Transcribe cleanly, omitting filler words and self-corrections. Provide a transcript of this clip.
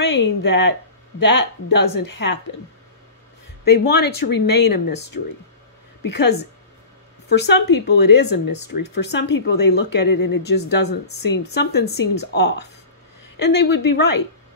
Praying that that doesn't happen. They want it to remain a mystery because for some people it is a mystery. For some people, they look at it and it just doesn't seem, something seems off. And they would be right.